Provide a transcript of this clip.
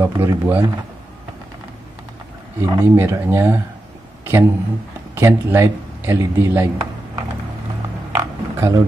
50 ribuan. Ini mereknya Kentlight LED light. Kalau